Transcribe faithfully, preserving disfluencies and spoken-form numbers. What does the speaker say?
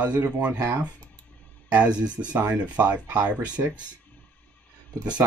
Positive one half, as is the sine of five pi over six. But the sine